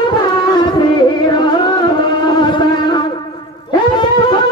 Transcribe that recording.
ବାଁଶୀର।